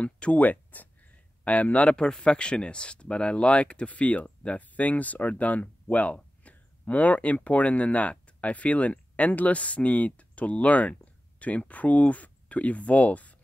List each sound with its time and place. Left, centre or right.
0.0 s speech: left
2.0 s speech: centre